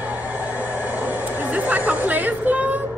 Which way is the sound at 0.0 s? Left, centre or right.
Right.